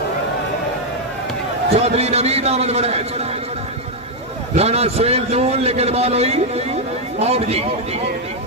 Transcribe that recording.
चौधरी नवीद अहमद वड़ैच, राणा सुहेल नून, लेकिन बॉल हुई आउट जी।